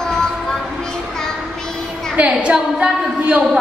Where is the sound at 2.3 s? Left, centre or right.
Right.